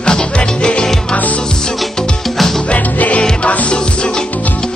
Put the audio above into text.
Nakupende masusu, nakupende masusu.